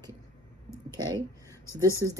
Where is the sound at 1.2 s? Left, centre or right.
Centre.